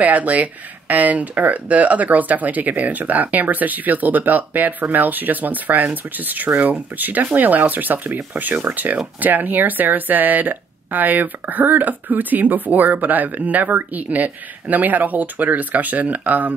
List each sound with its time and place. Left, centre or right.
0.0 s speech: right